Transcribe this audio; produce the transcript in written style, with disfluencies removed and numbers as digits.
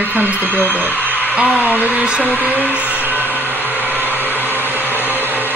Here comes the build-up. Oh, they're going to show this?